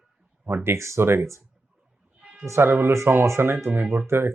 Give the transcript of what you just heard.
আমার ডিস্ক সরে গেছে। তো স্যারে বললো সমস্যা নেই, তুমি ভর্তি।